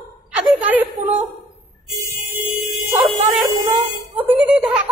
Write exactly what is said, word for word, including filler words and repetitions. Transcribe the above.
আধিকারিক, কোনো সরকারের কোনো প্রতিনিধি দেখা।